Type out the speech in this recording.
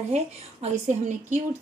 है और इसे हमने क्यूट।